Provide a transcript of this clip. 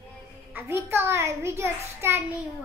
अभी तो video start नहीं हुआ।